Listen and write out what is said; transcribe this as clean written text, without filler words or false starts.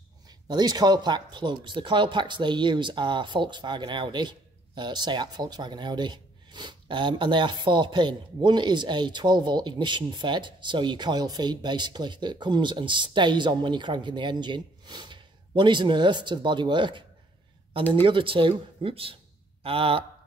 Now these coil pack plugs, the coil packs they use are Volkswagen Audi, Seat Volkswagen Audi, and they are 4-pin. One is a 12-volt ignition fed, so your coil feed basically, that comes and stays on when you're cranking the engine. One is an earth to the bodywork, and then the other two, oops, are